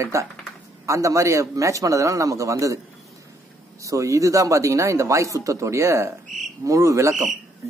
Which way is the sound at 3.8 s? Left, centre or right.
Right.